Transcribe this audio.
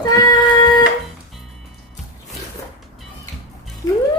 짠!